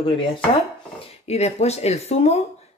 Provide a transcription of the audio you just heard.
Que le voy a echar. Y después el zumo.